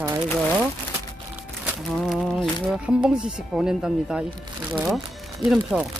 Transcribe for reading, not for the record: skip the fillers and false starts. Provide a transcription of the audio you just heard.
자, 이거 한 봉지씩 보낸답니다. 이거 이름표.